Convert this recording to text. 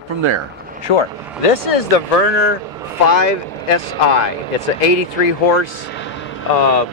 From there. Sure. This is the Verner 5SI. It's an 83 horse.